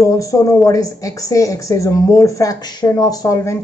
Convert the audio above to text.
Also know what is XA. XA is a mole fraction of solvent.